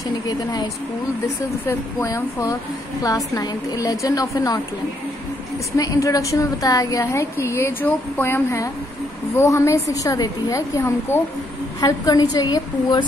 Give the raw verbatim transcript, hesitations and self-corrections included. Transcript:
Niketan High School. This is the fifth poem for class ninth, A Legend of a Northland. इसमें introduction में बताया गया है कि ये जो पोएम है वो हमें शिक्षा देती है कि हमको हेल्प करनी चाहिए पुअर।